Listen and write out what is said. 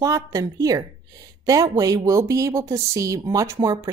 Plot them here. That way we'll be able to see much more